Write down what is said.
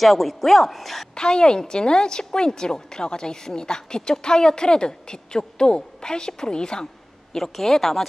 유지하고 있고요. 타이어 인치는 19인치로 들어가져 있습니다. 뒤쪽 타이어 트레드 뒤쪽도 80% 이상 이렇게 남아져.